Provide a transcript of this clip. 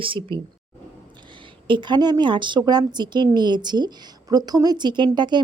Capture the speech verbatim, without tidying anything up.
Recipe. এখানে আমি আটশো গ্রাম চিকেন নিয়েছি। প্রথমে চিকেনটাকে।